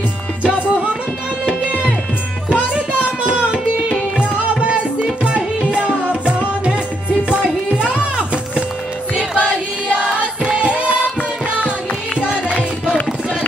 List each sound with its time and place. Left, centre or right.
0.4 s music: right
2.5 s music: right
9.1 s choir: right
12.2 s music: right